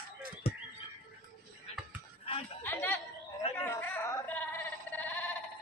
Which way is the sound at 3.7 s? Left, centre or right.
Centre.